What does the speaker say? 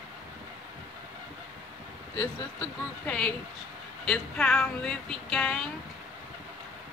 This is the group page. It's Pound Lizzy Gang.